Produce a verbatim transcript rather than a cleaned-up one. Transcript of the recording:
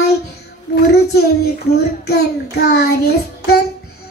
മുറുചെവി കുറുക്കൻ കാര്യസ്ഥൻ.